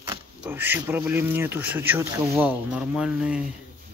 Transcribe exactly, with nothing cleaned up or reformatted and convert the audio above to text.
Вообще проблем нету, все четко, вал нормальный.